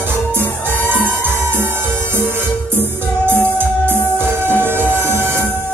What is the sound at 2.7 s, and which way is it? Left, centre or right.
Music, right.